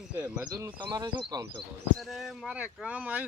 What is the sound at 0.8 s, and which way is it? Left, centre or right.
Speech, right.